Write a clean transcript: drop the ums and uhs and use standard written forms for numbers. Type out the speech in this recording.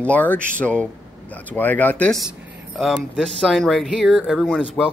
Large, so that's why I got this. This sign right here, everyone is welcome.